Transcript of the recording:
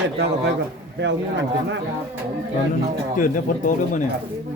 เจ้าก็ไปก็ไปเอาหมู่นั้นขึ้นมา ตอนนั้นจืดเนี่ยฝนตกแล้วมื้อนี่